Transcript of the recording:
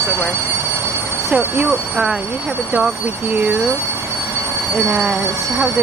Somewhere. So you have a dog with you, and so how